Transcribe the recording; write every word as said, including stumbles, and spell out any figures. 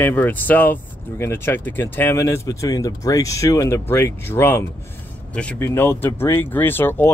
Chamber itself, we're gonna check the contaminants between the brake shoe and the brake drum. There should be no debris, grease, or oil.